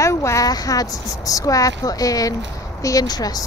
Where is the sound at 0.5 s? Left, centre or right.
Left.